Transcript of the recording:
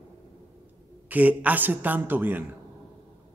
que hace tanto bien.